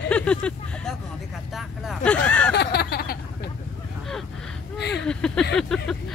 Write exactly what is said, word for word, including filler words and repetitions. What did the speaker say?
Ada ko ngambil katak lah.